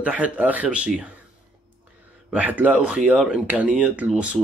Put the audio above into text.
تحت آخر شيء راح تلاقوا خيار إمكانية الوصول.